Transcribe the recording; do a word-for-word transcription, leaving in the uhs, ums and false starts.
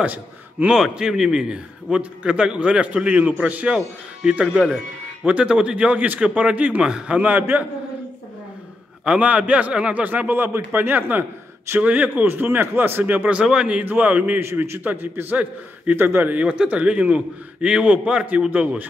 Но, тем не менее, вот когда говорят, что Ленин упрощал и так далее, вот эта вот идеологическая парадигма, она, обя... она, обяз... она должна была быть понятна человеку с двумя классами образования, едва умеющими читать и писать и так далее. И вот это Ленину и его партии удалось.